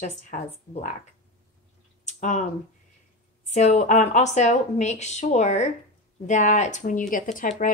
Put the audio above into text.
Just has black. Also make sure that when you get the typewriter